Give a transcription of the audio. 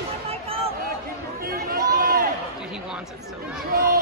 Dude, he wants it so bad.